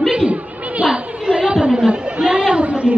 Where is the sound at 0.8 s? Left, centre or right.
Centre.